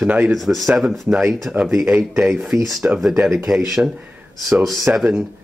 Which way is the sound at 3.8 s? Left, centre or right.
Centre.